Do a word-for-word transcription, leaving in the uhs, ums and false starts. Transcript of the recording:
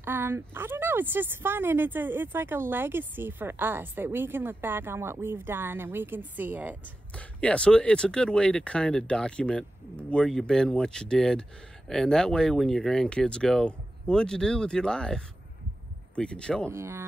Um, I don't know, it's just fun, and it's a, it's like a legacy for us that we can look back on what we've done and we can see it. Yeah, so it's a good way to kind of document where you've been, what you did, and that way when your grandkids go, what'd you do with your life? We can show 'em. Yeah.